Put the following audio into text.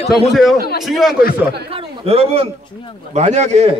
자, 보세요. 중요한 거 있어. 여러분, 만약에.